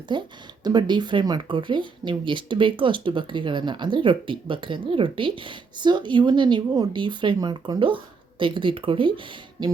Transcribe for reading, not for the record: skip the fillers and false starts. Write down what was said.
ತುಂಬ deep fry ಮಾಡಿಕೊಡ್ರಿ. ನಿಮ್ಗೆ ಎಷ್ಟು ಬೇಕೋ ಅಷ್ಟು ಬಕ್ರಿಗಳನ್ನು, ಅಂದರೆ ರೊಟ್ಟಿ, ಬಕ್ರಿ ಅಂದರೆ ರೊಟ್ಟಿ. ಸೊ ಇವನ್ನ ನೀವು ಡೀಪ್ ಫ್ರೈ ಮಾಡಿಕೊಂಡು ತೆಗೆದಿಟ್ಕೊಳ್ಳಿ. ನಿಮ್ಗೆ.